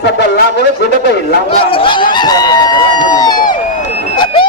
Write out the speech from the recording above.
Lam lam lam lam.